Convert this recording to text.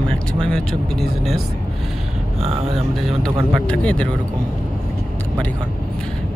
Maximum হচ্ছে business. আমাদের যেমন দোকানপাট থাকে, এদের ওরকম বাড়িঘর।